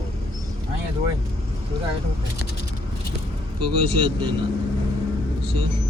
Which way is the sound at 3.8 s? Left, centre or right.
Right.